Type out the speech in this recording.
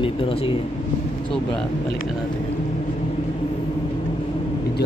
Pero sige, sobra, balik na natin. Video.